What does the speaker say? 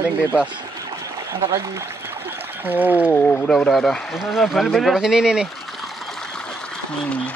Bebas. Angkat lagi. Oh, udah. Bebas ini nih.